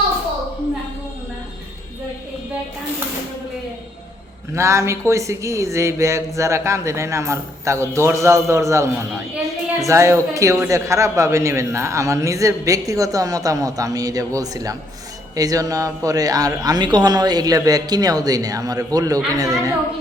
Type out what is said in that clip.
না, কমু না। যাক, এই ব্যাগ কান্দে বলে। না, আমি কইছি কি যে এই ব্যাগ যারা কান্দে নেয় না, আমার তাকে দরজাল দরজাল মনে হয়। যাই হোক, কেউ এটা খারাপভাবে নেবেন না, আমার নিজের ব্যক্তিগত মতামত আমি এটা বলছিলাম। এই জন্য পরে আর আমি কখনো এগুলা ব্যাগ কিনেও দিই না, আমার বললেও কিনে দেয় না।